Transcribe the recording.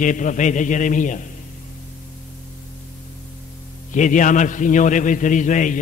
Il profeta Geremia. Chiediamo al Signore questo risveglio.